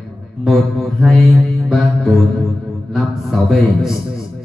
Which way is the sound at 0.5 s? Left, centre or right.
Centre.